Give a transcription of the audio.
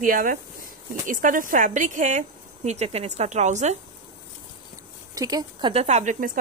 दिया हुआ है। इसका जो फैब्रिक है ये चेक करें, इसका ट्राउजर, ठीक है, खद्दर फैब्रिक में इसका।